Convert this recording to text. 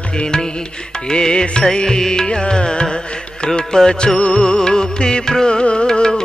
యేసయ్యా కృప చూపి.